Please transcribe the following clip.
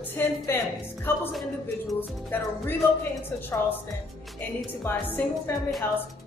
10 families, couples and individuals that are relocating to Charleston and need to buy a single family house.